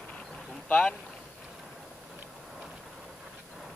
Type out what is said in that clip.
Umpan.